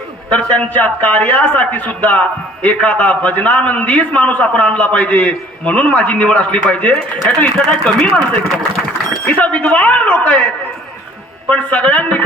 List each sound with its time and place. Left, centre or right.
0.3 s a man's voice: centre
9.2 s a man's voice: centre